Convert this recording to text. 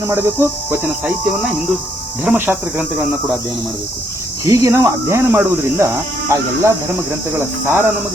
ಮಾಡಬೇಕು, ವಚನ ಸಾಹಿತ್ಯವನ್ನ, ಹಿಂದೂ ಧರ್ಮಶಾಸ್ತ್ರ ಗ್ರಂಥಗಳನ್ನ ಕೂಡ ಅಧ್ಯಯನ ಮಾಡಬೇಕು. ಹೀಗೆ ನಾವು ಅಧ್ಯಯನ ಮಾಡುವುದರಿಂದ ಆ ಎಲ್ಲಾ ಧರ್ಮ ಗ್ರಂಥಗಳ ಸಾರ ನಮಗೆ.